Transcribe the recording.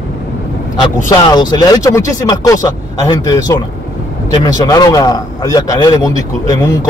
acusado, se le ha dicho muchísimas cosas a gente de zona que mencionaron a Díaz Canel en un